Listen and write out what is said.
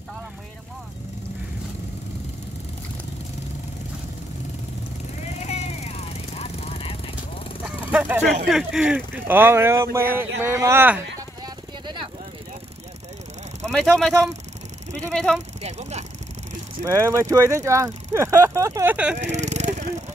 អូ មេមក មេធំ មេធំ ជួយមេធំ មើលជួយតិចបង។